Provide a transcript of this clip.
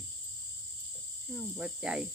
หัวใจ